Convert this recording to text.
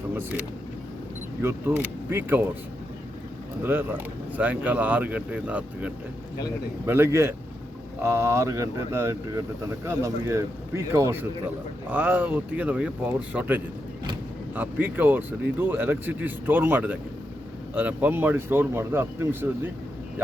ಸಮಸ್ಯೆ ಇದೆ. ಇವತ್ತು ಪೀಕ್ ಅವರ್ಸ್ ಅಂದರೆ ಸಾಯಂಕಾಲ 6 ಗಂಟೆಯಿಂದ 10 ಗಂಟೆ, ಬೆಳಗ್ಗೆ 6 ಗಂಟೆಯಿಂದ 8 ಗಂಟೆ ತನಕ ನಮಗೆ ಪೀಕ್ ಅವರ್ಸ್ ಇರ್ತಲ್ಲ, ಆ ಹೊತ್ತಿಗೆ ನಮಗೆ ಪವರ್ ಶಾರ್ಟೇಜ್ ಇದೆ. ಆ ಪೀಕ್ ಅವರ್ಸಲ್ಲಿ ಇದು ಎಲೆಕ್ಟ್ರಿಸಿಟಿ ಸ್ಟೋರ್ ಮಾಡಿದಾಗೆ ಅದನ್ನು ಪಂಪ್ ಮಾಡಿ ಸ್ಟೋರ್ ಮಾಡಿದ್ರೆ 10 ನಿಮಿಷದಲ್ಲಿ.